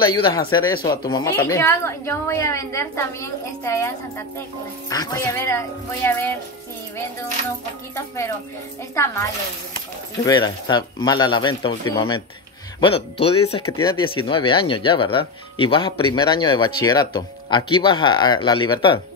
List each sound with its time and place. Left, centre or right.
0.0 s speech: centre
8.9 s speech: centre
13.7 s speech: centre